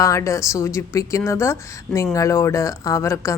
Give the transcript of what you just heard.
Card സൂചിപ്പിക്കുന്നത് നിങ്ങളോട് അവർക്ക്.